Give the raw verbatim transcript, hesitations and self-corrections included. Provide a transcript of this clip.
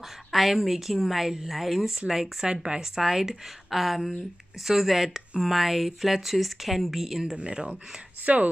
I am making my lines like side by side, um, so that my flat twist can be in the middle. So.